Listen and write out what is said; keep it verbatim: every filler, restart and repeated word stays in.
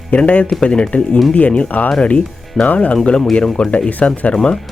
இரண்டாயிரத்தி பதினெட்டில் இந்திய அணியில் ஆறு அடி நாலு அங்குலம் உயரம் கொண்ட இஷாந்த் சர்மா.